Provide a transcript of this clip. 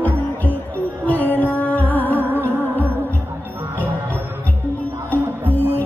ติดทุกเวลา